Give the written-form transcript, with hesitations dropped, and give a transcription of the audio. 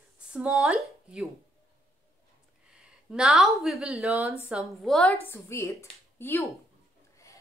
Small u. Now we will learn some words with U.